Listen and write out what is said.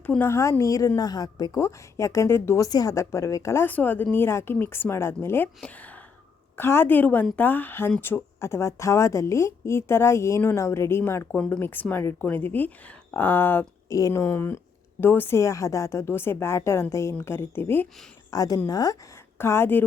ಪುನಃ ನೀರನ್ನು ಹಾಕಬೇಕು, ಯಾಕಂದರೆ ದೋಸೆ ಹದಕ್ಕೆ ಬರಬೇಕಲ್ಲ. ಸೊ ಅದು ನೀರು ಹಾಕಿ ಮಿಕ್ಸ್ ಮಾಡಾದಮೇಲೆ ಕಾದಿರುವಂಥ ಹಂಚು ಅಥವಾ ತವಾದಲ್ಲಿ ಈ ಥರ ಏನು ನಾವು ರೆಡಿ ಮಾಡಿಕೊಂಡು ಮಿಕ್ಸ್ ಮಾಡಿಟ್ಕೊಂಡಿದ್ದೀವಿ, ಏನು ದೋಸೆಯ ಹದ ಅಥವಾ ದೋಸೆ ಬ್ಯಾಟರ್ ಅಂತ ಏನು ಕರಿತೀವಿ, ಅದನ್ನು ಕಾದಿರುವ.